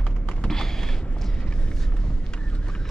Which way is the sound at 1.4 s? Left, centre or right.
Left.